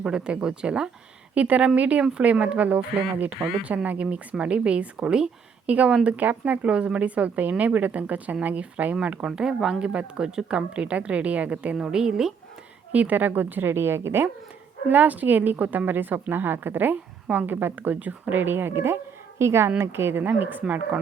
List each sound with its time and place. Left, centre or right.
0.0 s speech: centre
6.1 s speech: right
9.2 s speech: centre
10.8 s speech: right
11.8 s speech: centre
12.9 s speech: right
14.8 s a woman's voice: right
20.2 s speech: right